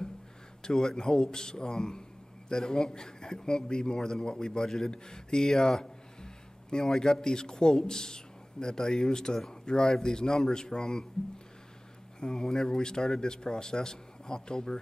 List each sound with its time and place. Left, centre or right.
0.6 s speech: centre
12.2 s speech: centre